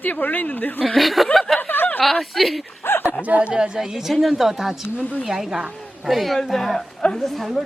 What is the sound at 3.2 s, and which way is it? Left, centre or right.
Speech, right.